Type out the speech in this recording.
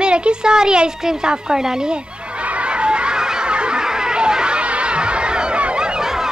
में रखी सारी आइसक्रीम साफ कर डाली है।